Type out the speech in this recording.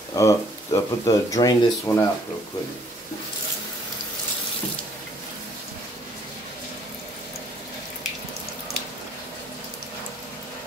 Drain this one out real quick.